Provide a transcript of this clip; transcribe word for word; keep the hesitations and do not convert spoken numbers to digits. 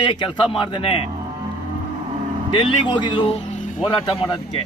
ಕೆಲಸ ಮಾಡ್ದೇನೆ ಡೆಲ್ಲಿಗೆ ಹೋಗಿದ್ರು ಹೋರಾಟ ಮಾಡೋದಕ್ಕೆ.